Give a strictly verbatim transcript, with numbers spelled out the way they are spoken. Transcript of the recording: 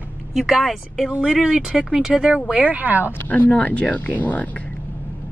You guys, it literally took me to their warehouse. I'm not joking, look.